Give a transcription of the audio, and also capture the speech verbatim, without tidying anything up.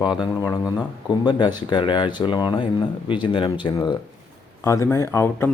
പാദങ്ങളും അടങ്ങുന്ന കുംഭൻ രാശിക്കാരുടെ ആഴ്ചഫലമാണ് ഇന്ന് വിചിന്തനം ചെയ്യുന്നത്. ആദ്യമായി ഔട്ടം.